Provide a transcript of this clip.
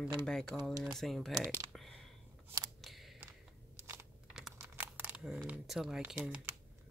Them back all in the same pack until I can.